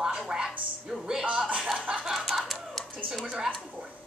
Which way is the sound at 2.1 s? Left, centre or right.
Centre.